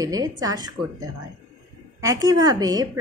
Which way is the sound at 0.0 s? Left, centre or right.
Centre.